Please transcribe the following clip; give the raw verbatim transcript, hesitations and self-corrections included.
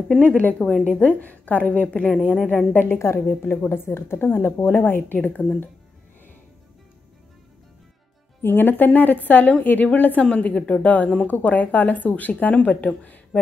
പിന്നെ ഇതിലേക്ക് വേണ്ടിയത് കറിവേപ്പിലയാണ്. ഞാൻ രണ്ടല്ലി കറിവേപ്പില കൂടെ ചേർത്തിട്ട് നല്ലപോലെ വഴറ്റിയെടുക്കുന്നുണ്ട്. ഇങ്ങനെ തന്നെ അരച്ചാലും എരിവുള്ള ചമ്മന്തി കിട്ടും കേട്ടോ. നമുക്ക് കുറേ കാലം സൂക്ഷിക്കാനും പറ്റും.